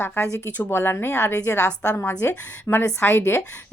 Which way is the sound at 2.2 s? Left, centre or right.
Left.